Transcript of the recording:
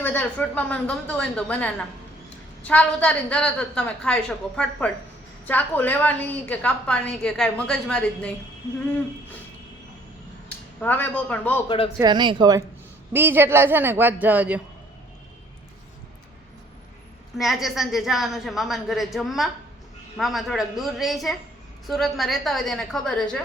વધારે ફ્રૂટમાં મને ગમતું હોય ને તો બનાના. છાલ ઉતારીને તરત જ તમે ખાઈ શકો ફટફટ. ચાકુ લેવાની કે કાપવાની કે કાંઈ મગજમારી જ નહીં. ભાવે બહુ, પણ બહુ કડક છે, આ નહીં ખવાય. બીજ એટલા છે ને કે વાત જવા દો. ને આજે સાંજે જવાનું છે મામાના ઘરે જમવા. મામા થોડાક દૂર રહે છે, સુરતમાં રહેતા હોય તો એને ખબર હશે.